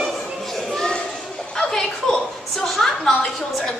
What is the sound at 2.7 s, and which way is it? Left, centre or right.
Speech, centre.